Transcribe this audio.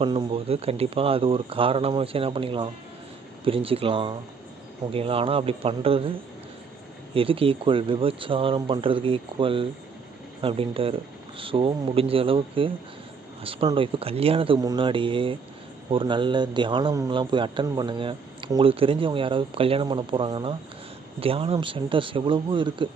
பண்ணும்போது கண்டிப்பாக அது ஒரு காரணமாக வச்சு என்ன பண்ணிக்கலாம், பிரிஞ்சிக்கலாம். ஓகேங்களா? ஆனால் அப்படி பண்ணுறது எதுக்கு ஈக்குவல்? விபச்சாரம் பண்ணுறதுக்கு ஈக்குவல் அப்படின்ட்டாரு. ஸோ முடிஞ்ச அளவுக்கு husband and wife கல்யாணத்துக்கு முன்னாடியே ஒரு நல்ல தியானம்லாம் போய் அட்டன் பண்ணுங்கள். உங்களுக்கு தெரிஞ்சவங்க யாராவது கல்யாணம் பண்ண போகிறாங்கன்னா தியானம் சென்டர்ஸ் எவ்வளவோ இருக்குது.